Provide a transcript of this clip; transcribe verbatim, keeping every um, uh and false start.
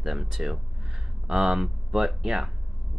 them to. Um, but yeah.